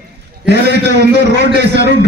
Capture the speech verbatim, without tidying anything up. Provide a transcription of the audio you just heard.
ఏదైతే ఉందో రోడ్డు వేశారు.